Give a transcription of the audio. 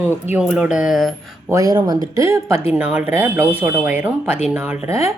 இவங்களோட உயரம் வந்துட்டு 14.5, ப்ளவுஸோட உயரம் 14.5.